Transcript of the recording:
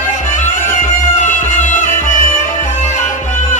(no speech)